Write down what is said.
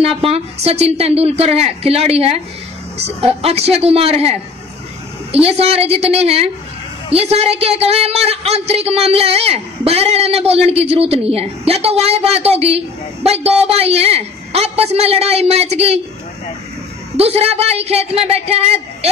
आपा सचिन तेंदुलकर है, खिलाड़ी है, अक्षय कुमार है, ये सारे जितने हैं ये सारे के कहे हमारा आंतरिक मामला है, बाहर वाला ने बोलने की जरूरत नहीं है। या तो वही बात होगी भाई, दो भाई हैं, आपस में लड़ाई मैच गई, दूसरा भाई खेत में बैठा है।